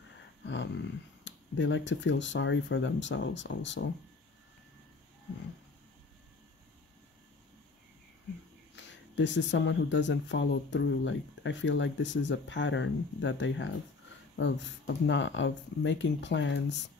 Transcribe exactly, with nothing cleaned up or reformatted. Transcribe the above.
Um, they like to feel sorry for themselves also. This is someone who doesn't follow through. Like, I feel like this is a pattern that they have of, of not, of making plans.